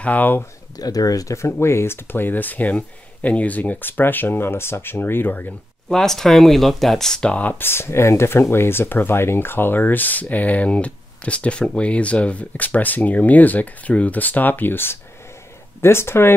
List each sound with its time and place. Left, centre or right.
0.0 s speech: left
1.3 s speech: left
2.0 s speech: left
5.9 s speech: centre
7.2 s speech: left
7.5 s speech: left
15.8 s speech: left